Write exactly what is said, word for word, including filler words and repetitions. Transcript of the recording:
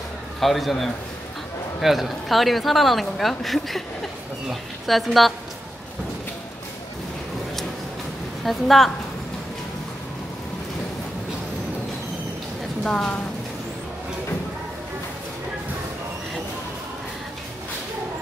가을이잖아요. 해야죠. 가을이면 살아나는 건가요? 수고하셨습니다. 수고하셨습니다. 수고하셨습니다. 수고하셨습니다.